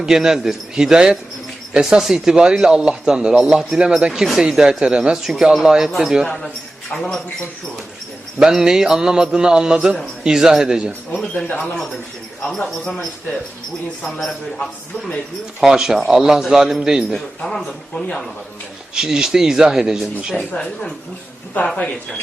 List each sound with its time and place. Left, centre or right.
0.0 s a man's voice: centre
6.9 s a man's voice: centre
8.4 s speech: centre
11.6 s a man's voice: centre
14.0 s a man's voice: centre
15.6 s speech: centre
17.2 s a man's voice: centre
18.9 s speech: centre
20.4 s a man's voice: centre